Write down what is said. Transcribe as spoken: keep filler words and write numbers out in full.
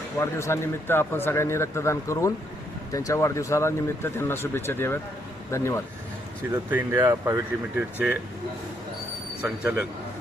वाढदिवसानिमित्त आपण सगळ्यांनी रक्तदान करून त्यांच्या वाढदिवसाला निमित्त त्यांना शुभेच्छा द्याव्यात. धन्यवाद. श्री दत्त इंडिया प्रायव्हेट लिमिटेडचे संचालक.